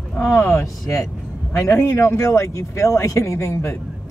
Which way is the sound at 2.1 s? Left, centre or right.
Left.